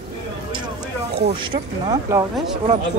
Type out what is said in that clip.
Pro Stück, ne, glaube ich. Oder pro